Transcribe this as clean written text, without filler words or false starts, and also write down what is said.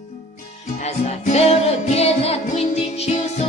As I felt again that windy chill so